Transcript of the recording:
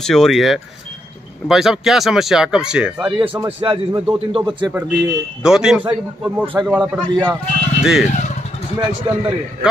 से हो रही है। भाई साहब, क्या समस्या है, कब से है? सर ये समस्या है जिसमें दो तीन तो बच्चे पड़ लिए, दो तीन मोटरसाइकिल वाला पड़ लिया जी, इसमें इसके अंदर है।